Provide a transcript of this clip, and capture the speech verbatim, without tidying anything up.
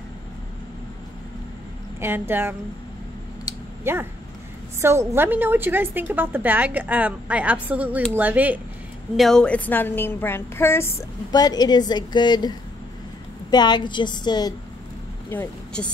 And, um, yeah. So let me know what you guys think about the bag. Um, I absolutely love it. No, it's not a name brand purse, but it is a good bag just to, you know, just